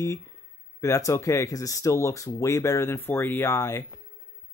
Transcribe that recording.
but that's okay because it still looks way better than 480i.